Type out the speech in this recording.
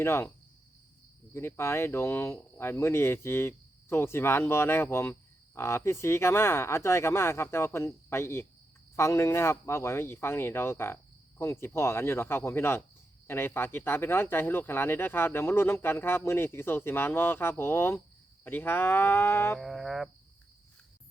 พี่น้อง อยู่ในป่าในดงมื้อนี้สิโชคสิมานบ่นะครับผม พี่สีกามาอาจอยกามาครับ แต่ว่าเพิ่นไปอีกฝั่งหนึ่งนะครับมาบ่อยมาอีกฝั่งนี้เราก็คงสิพ้อกันอยู่ดอกครับผมพี่น้องจังไดฝากติดตามเป็นกำลังใจให้ลูกหลานในเด้อครับเดี๋ยวมาลุ้นน้ำกันครับมื้อนี้สิโชคสิมานบ่ครับผมสวัสดีครับ ครับ